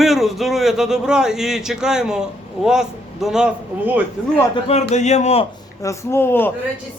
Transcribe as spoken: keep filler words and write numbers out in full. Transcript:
Миру, здоров'я та добра і чекаємо вас до нас в гості. Ну а тепер даємо е, слово. До речі,